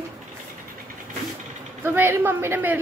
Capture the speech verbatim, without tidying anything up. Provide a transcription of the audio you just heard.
तो मेरी मम्मी ने मेरे।